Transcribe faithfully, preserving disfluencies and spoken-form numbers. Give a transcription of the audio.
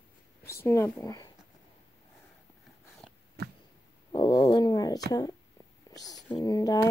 Snubbull, Alolan Rattata, Sndile.